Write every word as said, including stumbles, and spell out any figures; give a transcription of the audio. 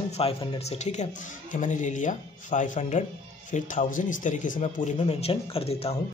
Five hundred से, ठीक है। ये मैंने ले लिया फाइव हंड्रेड, फिर थाउजेंड, इस तरीके से मैं पूरे में मेंशन कर देता हूँ।